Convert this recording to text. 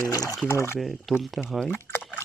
কিভাবে তুলতে হয়।